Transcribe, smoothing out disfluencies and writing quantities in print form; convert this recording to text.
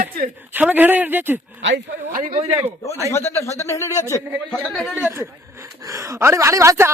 সামনে হেঁটে হেঁটে যাচ্ছে। আরে কই দেখ, ওই শয়তানটা, শয়তানটা হেঁটে যাচ্ছে, শয়তানটা হেঁটে যাচ্ছে। আরে আরে আচ্ছা।